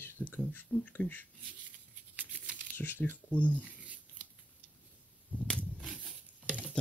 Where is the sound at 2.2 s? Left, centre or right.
Right.